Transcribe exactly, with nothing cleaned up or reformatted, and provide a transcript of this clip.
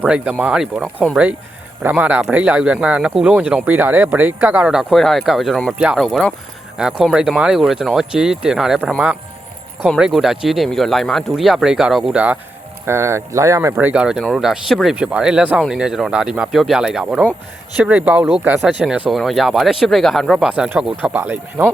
Brake သမားတွေပေါ့နော်ခွန် brake ပထမဒါ brake လာယူတဲ့နှစ်နှစ်ခုလုံးကိုကျွန်တော်ပေးထားတယ် brake ကတ်ကတော့ဒါခွဲထားတဲ့ကတ်ကိုကျွန်တော်မပြတော့ဘူးပေါ့နော်အဲခွန် brake သမားတွေကိုတော့ကျွန်တော်ကြေးတင်ထားတယ်ပထမခွန် brake ကိုဒါကြေးတင်ပြီးတော့လိုက်မှာဒုတိယ brake ကတော့ခုဒါအဲလိုက်ရမယ့် brake ကတော့ကျွန်တော်တို့ဒါ shift brake ဖြစ်ပါတယ်လက်ဆောင်အနေနဲ့ကျွန်တော်ဒါဒီမှာပြောပြလိုက်တာပေါ့နော် shift brake ပေါက်လို့ကန်ဆက်ချင်တယ်ဆိုရင်တော့ရပါတယ် shift brake ကတစ်ရာရာခိုင်နှုန်းထွက်ကိုထွက်ပါလိမ့်မယ်နော်။